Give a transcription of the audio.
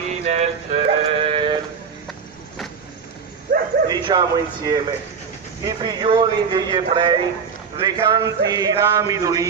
Nel cielo. Diciamo insieme: i figlioli degli ebrei, recanti i rami d'olivo.